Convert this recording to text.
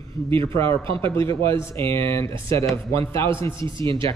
liter per hour pump, I believe it was, and a set of 1000 cc injectors.